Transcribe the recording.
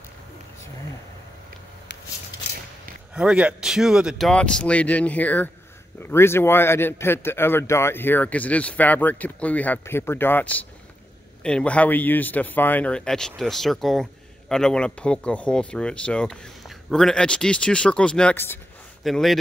We got two of the dots laid in here. The reason why I didn't put the other dot here, because it is fabric. Typically we have paper dots, and how we use to find or etch the circle, I don't want to poke a hole through it. So we're going to etch these two circles next, then lay